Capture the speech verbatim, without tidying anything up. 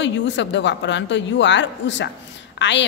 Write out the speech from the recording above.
You શબ્દ વાપરવાનો. તો you are Usha. I.